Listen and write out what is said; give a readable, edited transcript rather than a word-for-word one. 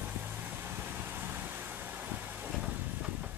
(no speech)